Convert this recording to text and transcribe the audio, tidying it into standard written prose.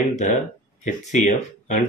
The HCF and